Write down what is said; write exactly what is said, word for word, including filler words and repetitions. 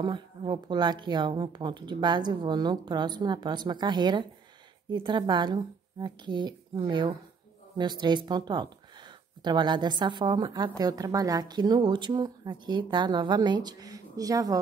Vou pular aqui, ó, um ponto de base, vou no próximo, na próxima carreira e trabalho aqui o meu, meus três pontos altos. Vou trabalhar dessa forma até eu trabalhar aqui no último, aqui, tá? Novamente, e já volto.